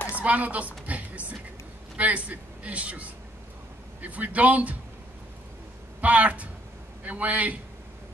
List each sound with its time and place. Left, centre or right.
0.1 s a sound: right
2.0 s a man's voice: right
5.9 s a man's voice: right